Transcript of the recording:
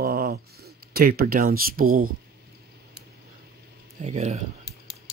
Tapered down spool. I gotta.